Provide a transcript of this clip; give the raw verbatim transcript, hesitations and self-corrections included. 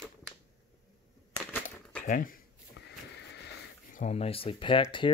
Okay, it's all nicely packed here.